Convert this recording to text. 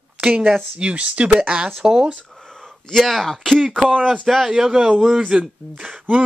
Getting that, you stupid assholes. Yeah, keep calling us that. You're gonna lose and lose.